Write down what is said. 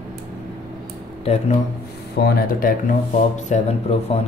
Techno phone है तो Tecno Pop 7 Pro phone.